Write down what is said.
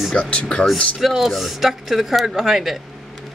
You've got two cards still stuck to the card behind it.